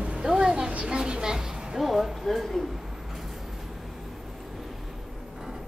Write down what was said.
ドアが閉まります。 Door closing.